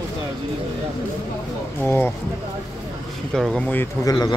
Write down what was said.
ꯑꯣ, ꯁꯤ ꯇꯧꯔꯒ ꯃꯣꯏ ꯊꯧꯖꯤꯜꯂꯒ꯫